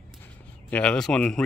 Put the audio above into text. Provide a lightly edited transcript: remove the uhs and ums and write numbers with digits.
Yeah, this one